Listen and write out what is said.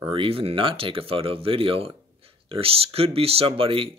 or even not take a photo, video. There could be somebody